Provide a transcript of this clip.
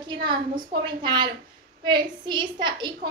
Aqui nos comentários, persista e